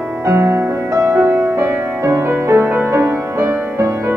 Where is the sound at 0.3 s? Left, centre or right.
Right.